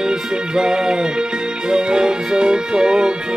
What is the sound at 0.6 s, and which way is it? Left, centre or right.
Music, right.